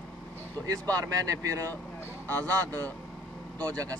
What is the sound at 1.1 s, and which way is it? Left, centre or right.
Speech, right.